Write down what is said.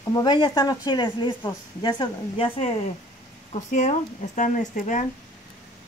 Como ven, ya están los chiles listos, ya se cocieron, están, vean.